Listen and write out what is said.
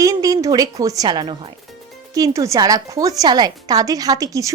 3 দিন ধরে খোঁজ চালানো হয়, কিন্তু যারা খোঁজ চালায় তাদের হাতে কিছু।